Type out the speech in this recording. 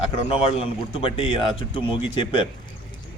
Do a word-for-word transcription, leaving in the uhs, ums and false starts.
అక్కడ ఉన్న వాళ్ళు నన్ను గుర్తుపట్టి నా చుట్టూ మూగి చెప్పారు.